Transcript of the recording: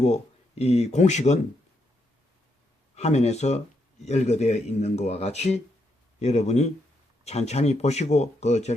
이 공식은 화면에서 열거되어 있는 것과 같이 여러분이 찬찬히 보시고 그.